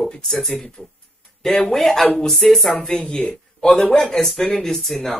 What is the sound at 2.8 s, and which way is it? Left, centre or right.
Speech, left.